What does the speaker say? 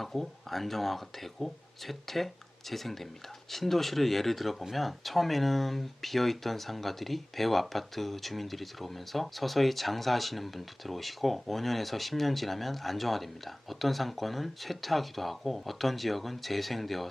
하고 안정화가 되고 쇠퇴, 재생됩니다. 신도시를 예를 들어 보면 처음에는 비어있던 상가들이 배후 아파트 주민들이 들어오면서 서서히 장사하시는 분들 들어오시고 5년에서 10년 지나면 안정화됩니다. 어떤 상권은 쇠퇴하기도 하고 어떤 지역은 재생되어.